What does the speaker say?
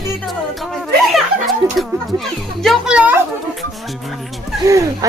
Joke lang!